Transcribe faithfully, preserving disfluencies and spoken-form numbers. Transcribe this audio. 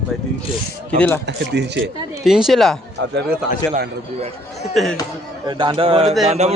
तीनशे. कितीला? तीनशे. तीनशेला. आपल्याकडे सहाशेला हंड्रेड बॅट. दांडा दांडा.